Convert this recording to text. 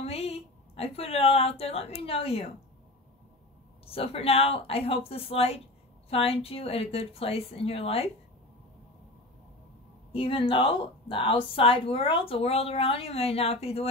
Me. I put it all out there. Let me know you. So for now, I hope this light finds you at a good place in your life. Even though the outside world, the world around you may not be the way.